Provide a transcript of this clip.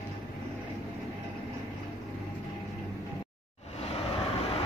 (no speech)